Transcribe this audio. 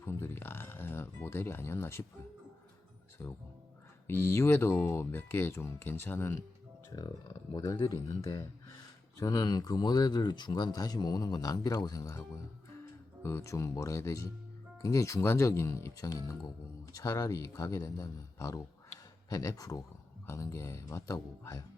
제품들이 모델이 아니었나 싶어요. 그래서 요거 이 이후에도 몇 개 좀 괜찮은 모델들이 있는데 저는 그 모델들 중간에 다시 모으는 건 낭비라고 생각하고요. 그 좀 뭐라 해야 되지? 굉장히 중간적인 입장이 있는 거고 차라리 가게 된다면 바로 펜 F로 가는 게 맞다고 봐요.